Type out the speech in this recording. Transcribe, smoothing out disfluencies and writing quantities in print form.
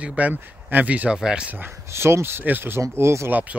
ben en vice versa. Soms is er zo'n overlap.